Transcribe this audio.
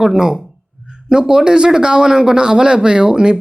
అనుకుంటున్నావు. నువ్వు కోటీశ్వరుడు కావాలనుకున్నా అవ్వలేకపోయావు. నీ